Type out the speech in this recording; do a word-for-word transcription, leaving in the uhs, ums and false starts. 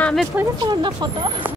¿Me puedes tomar una foto?